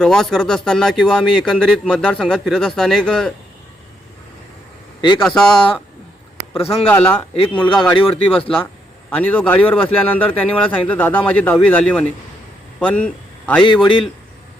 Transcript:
प्रवास करत असताना किंवा मी एकंदरीत मतदारसंघात फिरत असताना एक असा प्रसंग आला. एक मुलगा गाडीवरती बसला आणि तो गाडीवर बसल्यानंतर त्यांनी मला सांगितलं, दादा, माझी 10वी झाली म्हणे, पण आई वडील.